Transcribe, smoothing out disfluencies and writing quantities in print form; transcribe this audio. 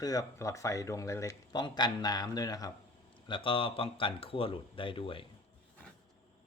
ลือบหลอดไฟดวงเล็กๆป้องกันน้ำด้วยนะครับ แล้วก็ป้องกันขั้วหลุดได้ด้วย